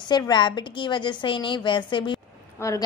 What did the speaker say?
सिर्फ रैबिट की वजह से ही नहीं, वैसे भी। और।